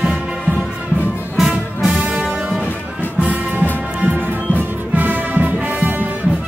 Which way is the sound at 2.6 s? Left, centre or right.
Left.